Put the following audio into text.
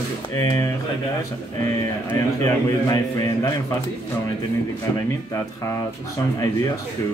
Hi guys, I am here with my friend Daniel Fazi from Eternity Gaming that had some ideas to